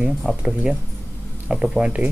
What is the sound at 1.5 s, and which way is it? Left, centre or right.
Speech, centre.